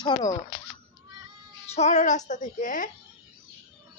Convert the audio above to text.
সরো সরো রাস্তা থেকে।